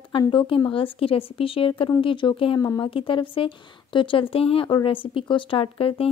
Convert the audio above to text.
अंडों के मग़ज़ की रेसिपी शेयर करूंगी जो कि है मम्मा की तरफ से। तो चलते हैं और रेसिपी को स्टार्ट करते हैं।